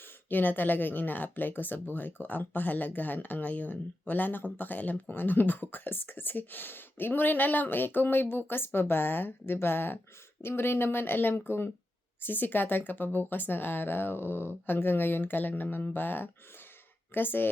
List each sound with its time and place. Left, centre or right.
0.3 s speech: left